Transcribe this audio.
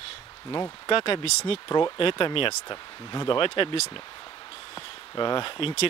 Ну, как объяснить про это место? Ну, давайте объясню.